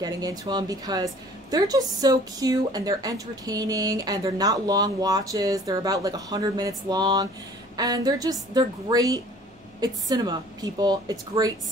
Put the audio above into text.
Getting into them because they're just so cute and they're entertaining and they're not long watches. They're about like 100 minutes long and they're great. It's cinema, people. It's great.